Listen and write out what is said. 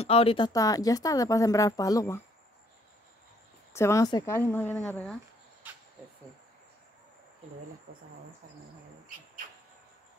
Ahorita ya es tarde para sembrar palos, va. Se van a secar y no se vienen a regar. Pues sí. Que le dé las cosas a Oscar, me dijo la leche.